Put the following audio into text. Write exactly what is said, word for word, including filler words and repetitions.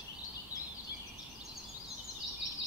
(no speech)